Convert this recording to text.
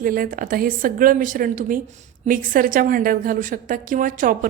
आहेत. आता हे सगळं मिश्रण तुम्ही मिक्सरच्या भांड्यात घालू शकता किंवा चॉपर.